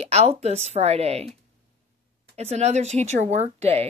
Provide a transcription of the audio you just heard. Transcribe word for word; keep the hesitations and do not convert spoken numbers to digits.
Out this Friday. It's another teacher work day.